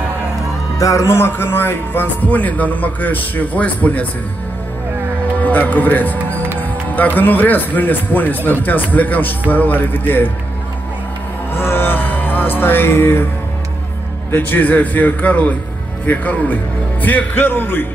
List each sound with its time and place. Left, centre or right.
0.7 s speech: left
1.1 s a man's voice: left
2.2 s a man's voice: left
5.4 s a man's voice: left
11.5 s music: left
14.3 s a man's voice: left